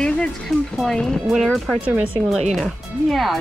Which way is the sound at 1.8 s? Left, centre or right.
Centre.